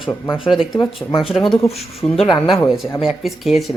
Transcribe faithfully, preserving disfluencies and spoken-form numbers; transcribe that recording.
মাংসটা দেখতে পাচ্ছ? মাংসটা কিন্তু খুব সুন্দর রান্না হয়েছে, আমি এক পিস খেয়েছিলাম।